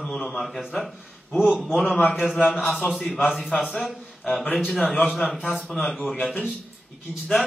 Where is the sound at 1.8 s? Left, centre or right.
Left.